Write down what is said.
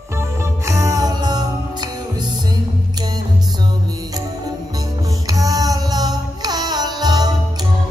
How long till we sink and it's only you and me? How long, how long?